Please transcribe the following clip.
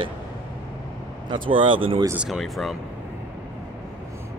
That's where all the noise is coming from.